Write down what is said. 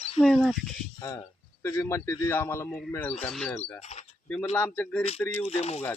मिळणार की. हा, सगळी म्हणते ते आम्हाला मूग मिळेल का, मिळेल का? मी म्हणलं आमच्या घरी तरी येऊ दे मूग.